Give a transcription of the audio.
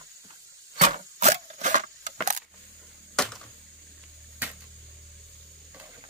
(no speech)